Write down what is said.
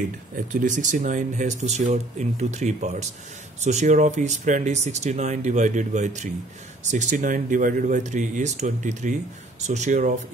Actually 69 has to share into three parts. So share of each friend is 69 divided by 3. 69 divided by 3 is 23. So share of